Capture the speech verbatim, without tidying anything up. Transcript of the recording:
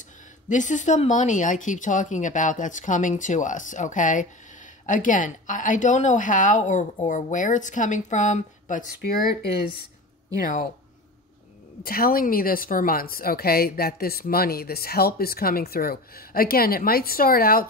This is the money I keep talking about that's coming to us, okay? Again, I, I don't know how or, or where it's coming from, but Spirit is, you know, telling me this for months, okay, that this money, this help is coming through. Again, it might start out